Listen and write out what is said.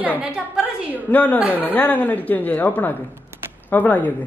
No no no no, ഞാൻ അങ്ങനെ ഒരിക്കലും ചെയ്യാം. ഓപ്പൺ ആക്ക്, ഓപ്പൺ ആക്കി വെക്ക്.